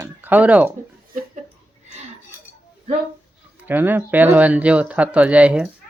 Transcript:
ખવડાવો. જો ને, પહેલવાન જેવો થતો જાય છે.